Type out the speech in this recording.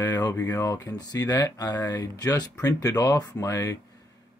I hope you all can see that. I just printed off my